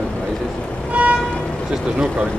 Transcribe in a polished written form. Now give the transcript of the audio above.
Rises. It's just there's no current.